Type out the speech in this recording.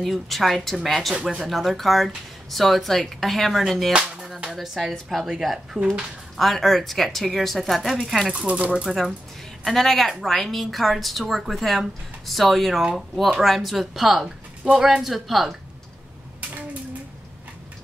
You tried to match it with another card. So it's like a hammer and a nail, and then on the other side it's probably got poo on, or it's got Tigger, so I thought that'd be kind of cool to work with him. And then I got rhyming cards to work with him. So, you know, what rhymes with pug? What rhymes with pug?